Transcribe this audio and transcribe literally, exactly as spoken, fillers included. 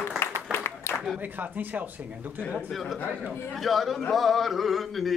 Ik ga het niet zelf zingen. Doet u dat? Jaren waren.